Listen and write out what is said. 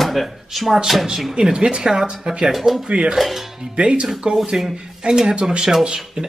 Naar de Smart Sensing in het wit gaat, heb jij ook weer die betere coating en je hebt er nog zelfs een